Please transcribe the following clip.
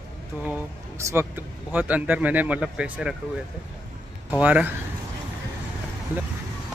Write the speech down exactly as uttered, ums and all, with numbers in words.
तो उस वक्त बहुत अंदर मैंने मतलब पैसे रखे हुए थे। फवारा। मतलब।